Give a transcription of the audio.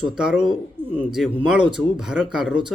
स्वतारो जे हुमाळो छ, ऊ भार काढरो छ।